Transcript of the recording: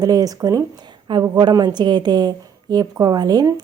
అందులో వేసుకొని అవి కూడా మంచిగా అయితే వేపుకోవాలి.